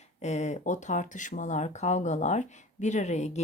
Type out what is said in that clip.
O tartışmalar, kavgalar bir araya.